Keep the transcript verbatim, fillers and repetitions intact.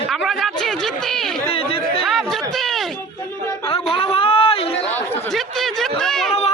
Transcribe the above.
আমরা যাচ্ছি জিততি, সব জিততি। আরে বলো ভাই। জিততি জিততি। বলো।